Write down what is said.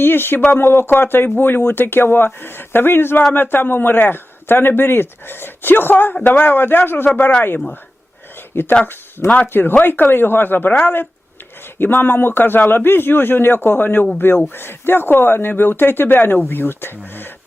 Їсть хіба молоко та й бульву таке во. Та він з вами там умре, та не беріть. Тихо, давай одежу забираємо. І так матір гойкали, його забрали. І мама му казала, біз Юзю нікого не вбив, декого не вбив, та й тебе не вб'ють.